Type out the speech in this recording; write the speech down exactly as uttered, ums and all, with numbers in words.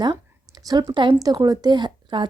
ಸ್ವಲ್ಪ ಟೈಮ್ ತಗೊಳುತ್ತೆ. ರಾತ್ರಿ.